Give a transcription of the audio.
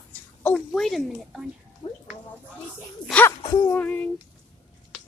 Oh, wait a minute. Popcorn.